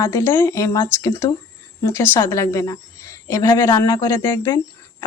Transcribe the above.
দিলে এই মাছ কিন্তু মুখে স্বাদ লাগবে না। এভাবে রান্না করে দেখবেন।